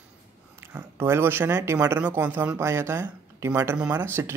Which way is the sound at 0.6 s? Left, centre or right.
Centre.